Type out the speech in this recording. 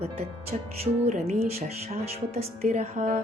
तच्चक्षुरनीशः शाश्वतस्थिरः।